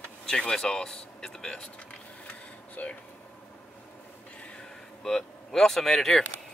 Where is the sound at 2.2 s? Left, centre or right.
Left.